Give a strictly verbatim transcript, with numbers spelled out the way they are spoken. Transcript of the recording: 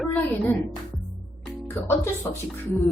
콜라겐은 그 어쩔 수 없이 그.